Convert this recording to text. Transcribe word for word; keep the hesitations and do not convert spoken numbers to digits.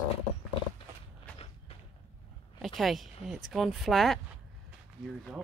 Okay, it's gone flat.